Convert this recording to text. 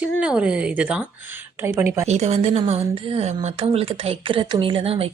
சின்ன ஒரு இதுதான், ட்ரை பண்ணி இதை வந்து நம்ம வந்து மற்றவங்களுக்கு தைக்கிற துணியில் தான்.